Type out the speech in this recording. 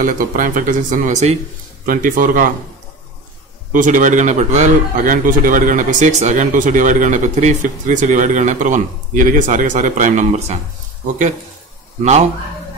तो prime factorisation वैसे ही 24 का 2 से डिवाइड करने पर 12, अगेन 2 से डिवाइड करने पर 6, अगेन 2 से डिवाइड करने पर 3, फिर 3 से डिवाइड करने पर 1। ये देखिए सारे के सारे प्राइम नंबर्स हैं। Okay, now.